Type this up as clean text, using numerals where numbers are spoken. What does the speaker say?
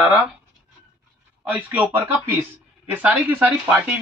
और इसके ऊपर का पीस, ये सारी की सारी पार्टी।